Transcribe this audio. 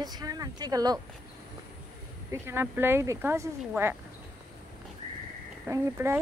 Let's come and take a look. We cannot play because it's wet. When you play.